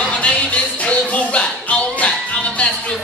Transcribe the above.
My name is Awful Right. Alright, I'm a master of